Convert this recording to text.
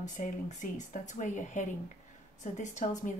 Sailing seas. That's where you're heading. So this tells me